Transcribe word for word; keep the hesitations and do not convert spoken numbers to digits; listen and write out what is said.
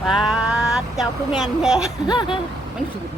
ปาดเจ้าคือแมนแท้ มันสูตร